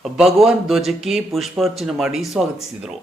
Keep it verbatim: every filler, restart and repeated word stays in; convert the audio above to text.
ಭಗವಾನ್ ಧ್ವಜಕ್ಕೆ ಪುಷ್ಪಾರ್ಚನೆ ಮಾಡಿ ಸ್ವಾಗತಿಸಿದರು.